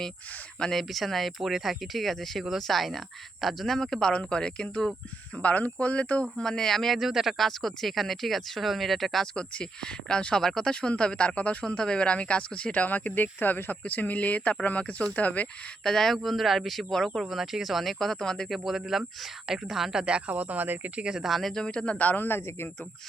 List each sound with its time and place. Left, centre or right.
0.6 s speech: centre; by 6.2 s left
6.3 s speech: centre
9.3 s speech: centre
10.4 s speech: centre
10.7 s speech: centre
11.6 s speech: centre
15.8 s speech: centre
17.2 s speech: centre
18.4 s speech: centre
20.3 s speech: right
20.9 s speech: centre
21.2 s speech: centre
21.5 s speech: centre; by 22.7 s left